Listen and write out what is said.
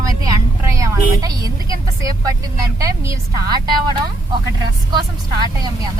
అయితే ఎంటర్ అయ్యాం అనమాట. ఎందుకు ఎంత సేపు పట్టిందంటే మేము స్టార్ట్ అవ్వడం ఒక డ్రెస్ కోసం స్టార్ట్ అయ్యాం. మీ అందరికీ.